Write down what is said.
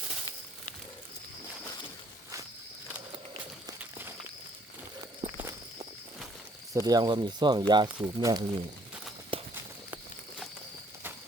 แสดงว่ามีซองยาสูบแนวนี้